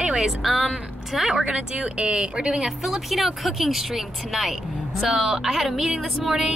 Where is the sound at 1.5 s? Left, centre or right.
Centre.